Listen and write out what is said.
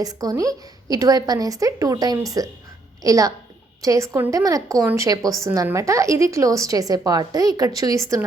వేసుకొని ఇటువైపు అనేస్తే 2 టైమ్స్ ఇలా చేసుకుంటే మనకు కోన్ షేప్ వస్తుంది అనమాట. ఇది క్లోజ్ చేసే పార్ట్ ఇక్కడ చూపిస్తున్నా.